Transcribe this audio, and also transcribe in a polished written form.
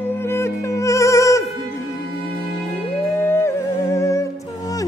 Che vita.